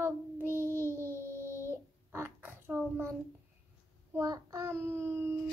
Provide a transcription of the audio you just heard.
ربي أكرمن.